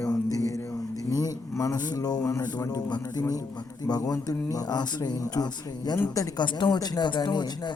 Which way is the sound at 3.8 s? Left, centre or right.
Left.